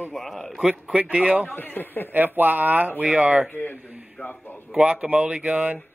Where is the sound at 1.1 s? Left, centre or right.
Right.